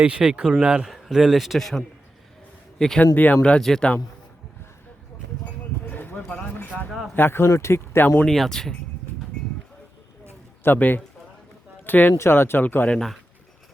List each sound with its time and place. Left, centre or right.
0.0 s speech: centre
0.9 s a man's voice: centre
3.2 s speech: left
5.9 s clip-clop: left
6.7 s a sound: centre
7.2 s speech: left
8.3 s a man's voice: centre
10.6 s speech: left
12.1 s speech: left